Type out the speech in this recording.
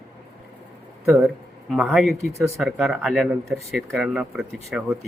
तर महायुतीचं सरकार आल्यानंतर शेतकऱ्यांना प्रतीक्षा होती.